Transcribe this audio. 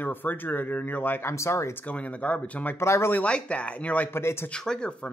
The refrigerator and you're like, I'm sorry, it's going in the garbage. I'm like, but I really like that. And you're like, but it's a trigger for